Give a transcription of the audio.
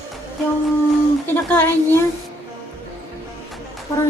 Yung kinakain niya. Parang